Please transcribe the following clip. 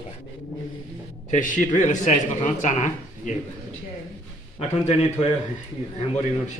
थ्व सिट वइ, अले साइज कथं चाना याइ। आः थन चाहिँ नि थ्व ह्यामर युनिट।